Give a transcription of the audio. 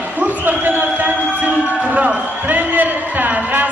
Клуб спортивного танцю «Крок». Тренер Тарас.